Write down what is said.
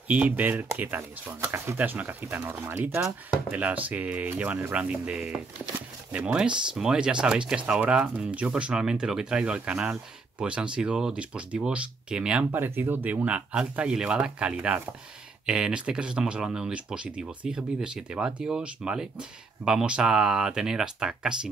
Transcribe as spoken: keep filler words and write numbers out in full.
Y ver qué tal es. Bueno, la cajita es una cajita normalita, de las que llevan el branding de, de Moes. Moes, ya sabéis que hasta ahora yo personalmente lo que he traído al canal pues han sido dispositivos que me han parecido de una alta y elevada calidad. En este caso estamos hablando de un dispositivo Zigbee de siete vatios, ¿vale? Vamos a tener hasta casi